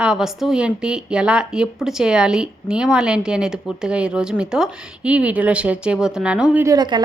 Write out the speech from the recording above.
ఆ వస్తువు ఏంటి, ఎలా, ఎప్పుడు చేయాలి, నియమాలు ఏంటి అనేది పూర్తిగా ఈరోజు మీతో ఈ వీడియోలో షేర్ చేయబోతున్నాను. వీడియోలోకి ఎలా